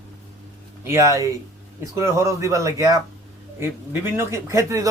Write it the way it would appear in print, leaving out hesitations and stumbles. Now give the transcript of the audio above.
ইয়া এই স্কুলের খরচ দিবার লাগিয়া, এই বিভিন্ন ক্ষেত্রে।